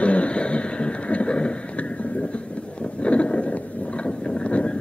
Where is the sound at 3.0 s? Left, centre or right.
Left.